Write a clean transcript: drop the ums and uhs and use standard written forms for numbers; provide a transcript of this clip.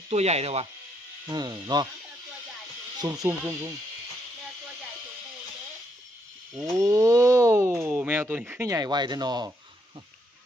ตัวใหญ่เลยวะ เออเนาะ ซูมซูมซูมซูม แมวตัวใหญ่สมบูรณ์เลย โอ้แมวตัวนี้คือใหญ่ไวแท้นอ